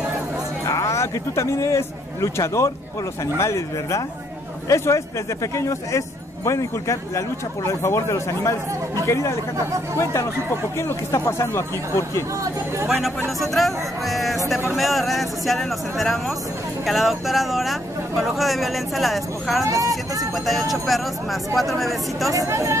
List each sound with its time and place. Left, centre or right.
0.7 s a man's voice: left
10.8 s speech: left
13.4 s speech: centre
19.6 s speech: right
20.4 s speech: centre
22.3 s speech: right